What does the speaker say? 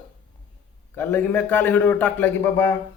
काल लगे मी काल व्हिडिओ टाकला की बाबा.